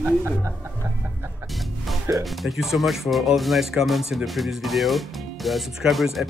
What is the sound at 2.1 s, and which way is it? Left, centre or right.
Speech, centre.